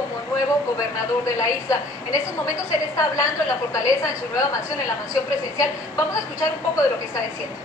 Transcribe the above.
Como nuevo gobernador de la isla. En estos momentos él está hablando en la fortaleza, en su nueva mansión, en la mansión presidencial. Vamos a escuchar un poco de lo que está diciendo.